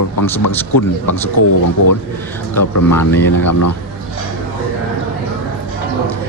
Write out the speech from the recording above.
บังสกุลบังสโกบางโพน ก็ประมาณนี้นะครับเนาะ